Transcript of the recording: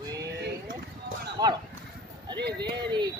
मारो। अरे वेरी।